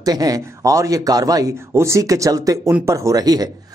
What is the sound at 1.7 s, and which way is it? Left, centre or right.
Speech, right.